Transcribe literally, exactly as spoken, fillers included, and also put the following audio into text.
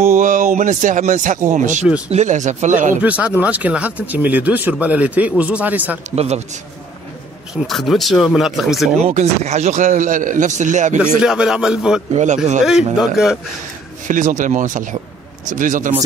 وما نستحق ما نستحقوهمش للأسف. الله غالب. En plus عاد ما نعرفش كان لاحظت انت، mais les deux sur balle arrêtée وزوز على اليسار. بالضبط. ما تخدمتش من نهار الخميس اليوم. وممكن نزيدك حاجة أخرى، نفس اللاعب. نفس اللاعب اللي عمل ال faute. voilà، بالضبط. اي donc في les entraînements نصلحوا، في les entraînements.